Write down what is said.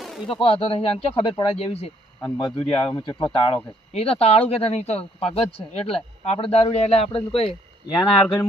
એ તો કોઈ વાંધો નહીં, આમ ચો ખબર પડવા જેવી છે. અને મજૂરી આવે કેટલો તાળો કે. એ તો તાળું કે નહીં તો પગ જ છે, એટલે આપણે દારૂ એટલે આપણે કોઈ એના હાર કરીને.